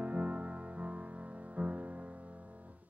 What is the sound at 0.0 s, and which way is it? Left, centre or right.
Music, right.